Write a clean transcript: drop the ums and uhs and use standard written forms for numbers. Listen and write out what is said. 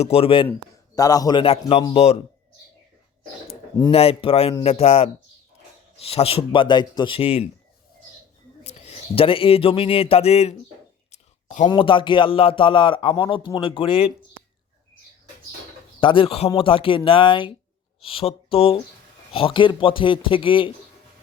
করবেন, তারা হলেন এক নম্বর ন্যায়পরায়ণ নেতা, শাসক বা দায়িত্বশীল, যারা এই জমিনে তাদের ক্ষমতাকে আল্লাহ তালার আমানত মনে করে তাদের ক্ষমতাকে ন্যায়, সত্য, হকের পথে থেকে।